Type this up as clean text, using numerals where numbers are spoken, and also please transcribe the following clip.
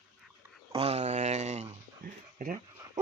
Ay. Ada?